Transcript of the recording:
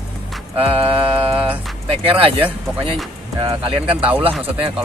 Take care aja pokoknya. Kalian kan tau lah maksudnya.